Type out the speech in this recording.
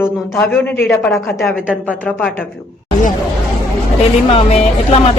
નોંધાવ્યો અને ડેડિયાપાડા ખાતે આવેદનપત્ર પાઠવ્યું. રેલીમાં અમે એટલા માટે.